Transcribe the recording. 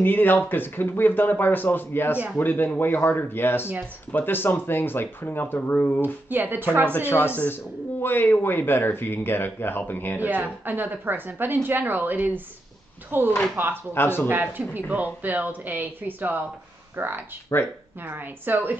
Needed help because could we have done it by ourselves? Yes. Yeah. Would it have been way harder? Yes. Yes. But there's some things like putting up the roof, Yeah, the putting up the trusses, way, way better if you can get a helping hand or two. Another person. But in general, it is totally possible to have two people build a three-stall garage. Right. All right. So if